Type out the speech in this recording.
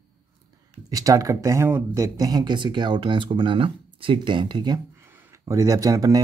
Start करते हैं और देखते हैं कैसे क्या आउटलाइंस को बनाना सीखते हैं, ठीक है। और यदि आप चैनल पर नए